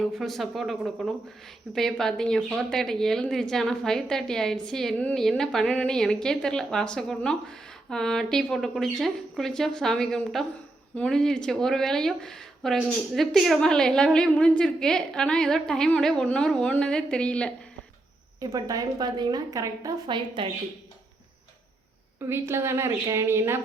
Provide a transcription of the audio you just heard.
Full சப்போர்ட்டை கொடுக்கணும். இப்போயே பார்த்தீங்க, 4:30க்கு எழுந்திரிச்சேன். ஆனால் 5:30 ஆயிடுச்சு. என்ன பண்ணணுன்னு எனக்கே தெரில. வாசல் கூட்டினோம், டீ போட்டு குடித்தேன், குளித்தோம், சாமி கும்பிட்டோம், முடிஞ்சிருச்சு. ஒரு வேலையும் ஒரு திருப்திகரமாக இல்லை, எல்லா வேலையும் முடிஞ்சிருக்கு. ஆனால் ஏதோ டைமோடய 1 ஹவர் ஓடுனதே தெரியல. இப்போ டைம் பார்த்தீங்கன்னா கரெக்டாக 5:30. வீட்டில் தானே இருக்கேன், நீ என்ன?